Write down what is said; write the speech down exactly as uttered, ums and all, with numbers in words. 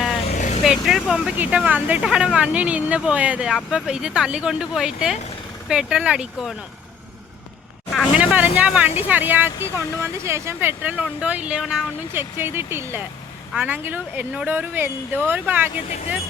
Petrol pump കിട്ട വന്നിട്ടാണ് വണ്ടി നിന്ന് പോയത്. അപ്പൊ ഇത് തള്ളിക്കൊണ്ട് പോയിട്ട് പെട്രോൾ അടിക്കോണം. അങ്ങനെ പറഞ്ഞാൽ വണ്ടി ശരിയാക്കി കൊണ്ടുവന്ന ശേഷം പെട്രോൾ ഉണ്ടോ ഇല്ലയോ ഞാൻ ഒന്നും ചെക്ക് ചെയ്തിട്ടില്ല. ആണെങ്കിലും എന്നോടൊരു എന്തോ ഒരു ഭാഗ്യത്തേക്ക്.